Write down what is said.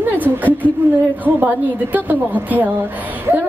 오늘 저 그 기분을 더 많이 느꼈던 것 같아요. 여러분.